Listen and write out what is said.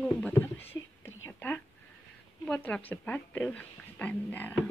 Buat apa sih? Ternyata buat lap sepatu standar.